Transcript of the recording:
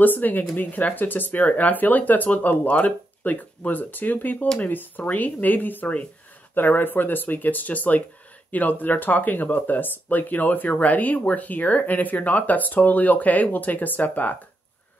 Listening and being connected to spirit. And I feel like that's what a lot of, like, was it two people? Maybe three? Maybe three that I read for this week. It's just like, you know, they're talking about this. Like, you know, if you're ready, we're here. And if you're not, that's totally okay. We'll take a step back.